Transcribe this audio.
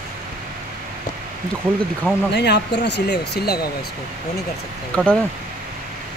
तो खोल के दिखाओ ना। नहीं, आप करना, सिल लगा हुआ है इसको, वो नहीं कर सकते। कटर है।